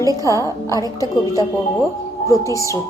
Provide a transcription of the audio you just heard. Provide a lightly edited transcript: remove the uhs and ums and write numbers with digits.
লেখা আরেকটা কবিতা পড়ব, প্রতিশ্রুতি।